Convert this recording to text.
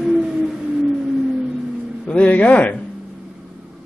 So there you go.